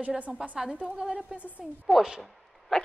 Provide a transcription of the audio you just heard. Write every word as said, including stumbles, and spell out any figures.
Geração passada. Então a galera pensa assim: poxa, pra